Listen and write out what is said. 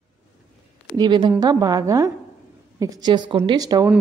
ఈ విధంగా బాగా మిక్స్ చేసుకోండి. స్టవ్.